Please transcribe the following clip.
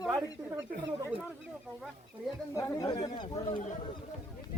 गाडी तिकडे तिकडे नव्हतं कोणी.